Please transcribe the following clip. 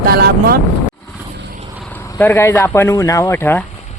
तालाब मग. तर गाईज, आपण उन्हावट.